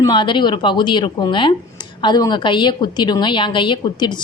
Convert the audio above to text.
மாதிரி ஒரு பகுதி இருக்குங்க. அது உங்கள் கையை குத்திடுங்க. என் கையை குத்திடுச்சு.